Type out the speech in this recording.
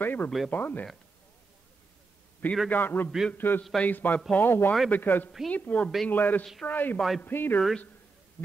Favorably upon that. Peter got rebuked to his face by Paul. Why? Because people were being led astray by Peter's